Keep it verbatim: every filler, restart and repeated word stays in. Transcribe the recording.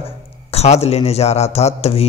खाद लेने जा रहा था, तभी।